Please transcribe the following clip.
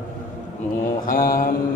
Muhammad.